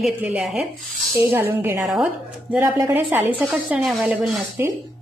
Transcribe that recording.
घेतलेले आहेत ते घालून घेणार आहोत. जर आपल्याकडे सालीसकट चणे अवेलेबल नसतील.